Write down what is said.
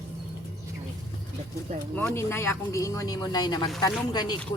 Mao ni, Nay, akong giingon nimo, Nay, na magtanom gani ko.